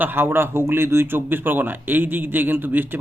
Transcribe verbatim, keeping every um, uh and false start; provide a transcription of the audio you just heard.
হাওড়া, হুগলি, দুই চব্বিশ পরগনা এই দিক দিয়ে কিন্তু বৃষ্টি।